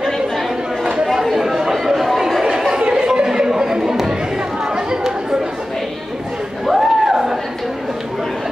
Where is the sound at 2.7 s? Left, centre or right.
Right.